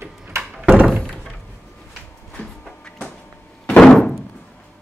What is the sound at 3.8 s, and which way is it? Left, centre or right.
Thunk, centre.